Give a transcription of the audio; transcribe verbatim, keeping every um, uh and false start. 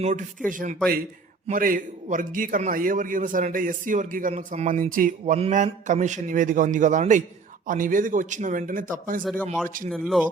నోటిఫికేషన్పై మరి వర్గీకరణ, ఏ వర్గీకరణ సార్ అంటే ఎస్సీ వర్గీకరణకు సంబంధించి one man commission నివేదిక ఉంది కదా అండి. ఆ నివేదిక వచ్చిన వెంటనే తప్పనిసరిగా మార్చి నెలలో.